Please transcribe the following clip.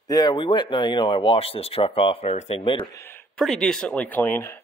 Yeah, we went and, you know, I washed this truck off and everything, made her pretty decently clean.